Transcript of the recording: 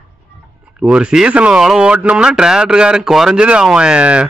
ஒரு சீசன் உழவு ஓட்டணும்னா டிராக்டருக்காரன் குறைஞ்சது அவன்.